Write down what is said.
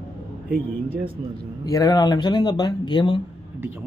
ఏం చేస్తున్నారు? 24 నిమిషాలు అయిందబ్బా గేమ్.